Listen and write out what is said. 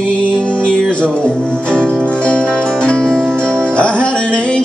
Years old. I had an angel.